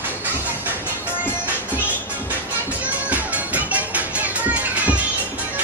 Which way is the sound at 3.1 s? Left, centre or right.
Right.